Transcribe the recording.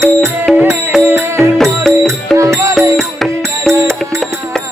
ஏன் ஒரு கவலை முடிந்ததடா.